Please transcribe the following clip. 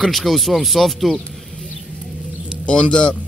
Krčka u svom softu, onda.